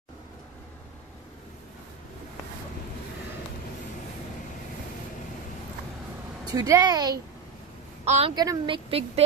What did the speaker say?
Today, I'm gonna make Big